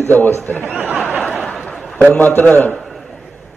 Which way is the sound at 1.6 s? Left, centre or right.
Centre.